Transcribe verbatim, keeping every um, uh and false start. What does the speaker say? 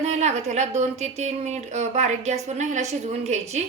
नाही लागत ह्याला, दोन ते तीन मिनिट बारीक गॅसवर ना ह्याला शिजवून घ्यायची.